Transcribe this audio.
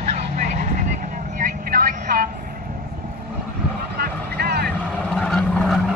The 89 car. One lap to go.